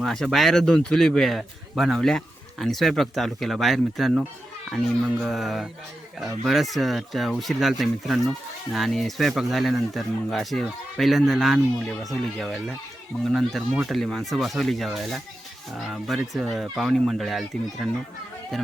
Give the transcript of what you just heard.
अशा बाहेरच दोन चुली बनवल्या आणि स्वयंपाक चालू केला बाहेर मित्रांनो. आणि मग बरंच उशीर झाला होता मित्रांनो. आणि स्वयंपाक झाल्यानंतर मग असे पहिल्यांदा लहान मुले बसवली जेवायला, मग नंतर मोठाली माणसं बसवली जेवायला. बरेच पाहुणे मंडळी आली ती मित्रांनो. तर.